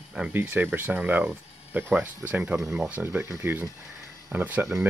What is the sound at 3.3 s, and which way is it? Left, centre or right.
Speech, right.